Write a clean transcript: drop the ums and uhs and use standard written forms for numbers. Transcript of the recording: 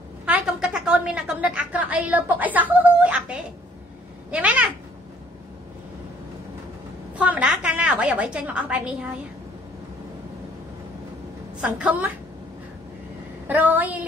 ហើយកុំគិតថាកូនមានគំនិតអាក្រក់អីលើពុកអីសោះ ហ៊ូយអត់ទេ និយាយមែនណា។ ធម្មតាកាលណាអ្វីអ្វីចេញមកអស់បែបនេះហើយ សង្ឃឹមរយ។